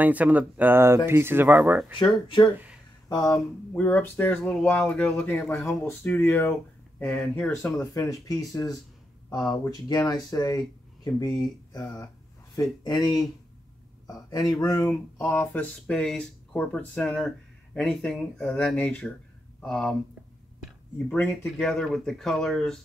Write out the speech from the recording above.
Some of the pieces of artwork? Sure, sure. We were upstairs a little while ago looking at my humble studio, and here are some of the finished pieces, which again I say can be fit any room, office space, corporate center, anything of that nature. You bring it together with the colors.